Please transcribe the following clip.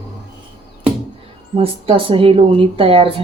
मस्त असं हे लोणी तयार झालं.